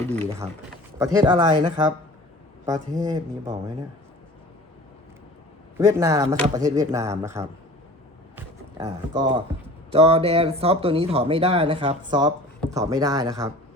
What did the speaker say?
ดีนะครับ ประเทศอะไรนะครับ ประเทศมีบอกไหมเนี่ย เวียดนามนะครับ ประเทศเวียดนามนะครับ ก็จอแดน soft ตัวนี้ถอดไม่ได้นะครับ soft ถอดไม่ได้นะครับ